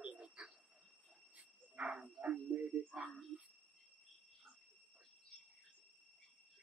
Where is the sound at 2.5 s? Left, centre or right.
Right.